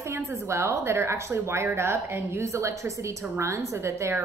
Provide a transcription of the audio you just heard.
Fans as well that are actually wired up and use electricity to run so that they're